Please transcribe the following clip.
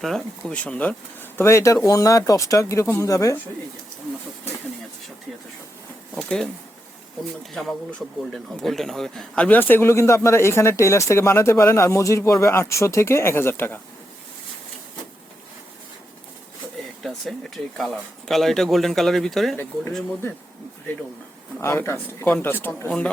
আপনারা, খুবই সুন্দর। তবে এটার ওড়না টপসটা কিরকম যাবে? অবশ্যই, এই যে ওড়না টপটা এখানেই আছে, সাথেই আছে সব। ওকে। অন্য জামাগুলো সব গোল্ডেন হবে। গোল্ডেন হবে। আর ভিউয়ার্স, এগুলো কিন্তু আপনারা এখানে টেইলার্স থেকে বানাতে পারেন। আর মজুরি পড়বে 800 থেকে 1000 টাকা। তো এই একটা আছে, এটা কালার। কালার, এটা গোল্ডেন কালারের ভিতরে। এটা গোল্ডেনের মধ্যে রেড ওড়না। আর কন্ট্রাস্ট। কন্ট্রাস্ট। ওড়না।